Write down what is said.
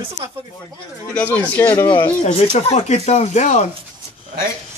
That's what he's scared about. I make the fucking thumbs down. Right?